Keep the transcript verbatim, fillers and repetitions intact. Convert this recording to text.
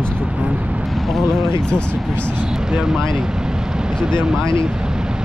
Look, man, all are exhausted persons. They are mining. So they are mining.